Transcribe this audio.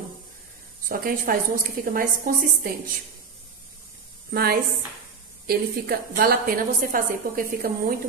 Só que a gente faz uns que fica mais consistente. Mas ele fica, vale a pena você fazer, porque fica muito,